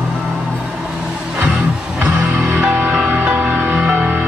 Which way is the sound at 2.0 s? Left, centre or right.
Right.